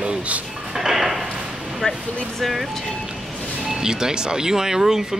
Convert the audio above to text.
Lose. Rightfully deserved. You think so? You ain't rooting for